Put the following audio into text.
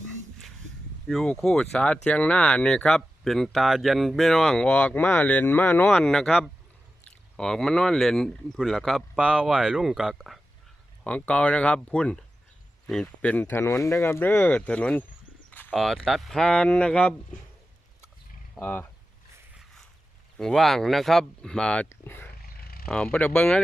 อยู่คู่สาเทียงหน้านี่ครับ เป็นตาเย็นพี่น้องออกมาเล่นมานอนนะครับ ออกมานอนเล่นพุ่นละครับป้าไหวลุงกัก ของเก่านะครับพุ่น นี่เป็นถนนนะครับเด้อถนน ตัดผ่านนะครับ ว่างนะครับมา บ่ได้เบิ่ง